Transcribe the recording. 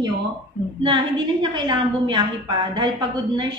Na hindi na niya kailangan bumiyahe pa dahil pagod na.